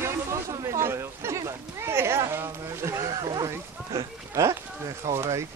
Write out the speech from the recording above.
Ja, nee, we zijn gewoon rijk. Hè? We zijn gewoon rijk.